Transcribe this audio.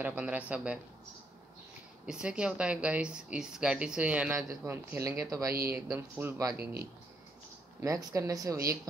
15 सब है। इससे क्या होता है गाइस, इस गाड़ी से है ना जब हम खेलेंगे तो भाई ये एकदम फुल भागेंगी। मैक्स करने से एक।